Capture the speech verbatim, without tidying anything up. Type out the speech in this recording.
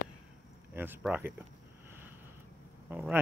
and sprocket. All right.